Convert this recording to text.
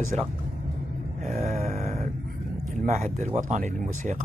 الأزرق، المعهد الوطني للموسيقى.